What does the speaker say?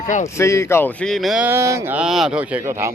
4941 โทรเช็คโทรถาม